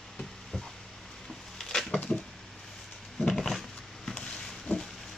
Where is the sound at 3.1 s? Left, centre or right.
Centre.